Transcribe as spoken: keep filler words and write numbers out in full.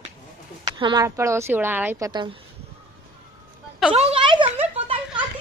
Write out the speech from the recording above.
हमारा पड़ोसी उड़ा रहा है पतंग। तो गाइस हमने पतंग काटी।